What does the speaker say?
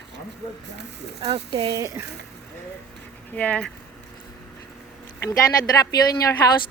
I'm good, thank you. Okay. Yeah. I'm gonna drop you in your house.